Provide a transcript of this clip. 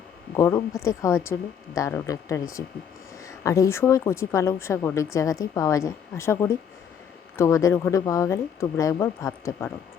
গরম ভাতে খাওয়ার জন্য দারুণ একটা রেসিপি। আর এই সময় কচি পালং শাক অনেক জায়গাতেই পাওয়া যায়। আশা করি তোমাদের ওখানে পাওয়া গেলে তোমরা একবার ভাবতে পারো।